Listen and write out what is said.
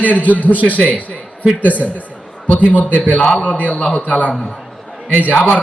যুদ্ধ শেষে ফিরতেছেন, পথিমধ্যে বেলাল রাদিয়াল্লাহু তাআলা আনহু, এই যে আবার।